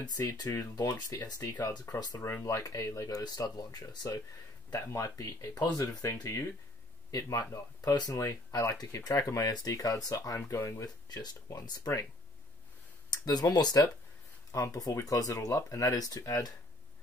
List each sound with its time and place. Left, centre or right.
0.2 s speech: left
4.6 s speech: left
7.1 s speech: left
8.1 s speech: left
11.1 s speech: left
13.1 s speech: left
14.5 s speech: left